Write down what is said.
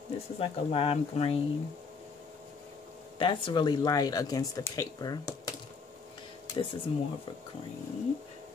This is like a lime green. That's really light against the paper. This is more of a green.